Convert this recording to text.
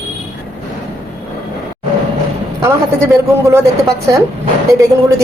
আমার হাতে যে বেগুনগুলো দেখতে পাচ্ছেন, এই বেগুনগুলো।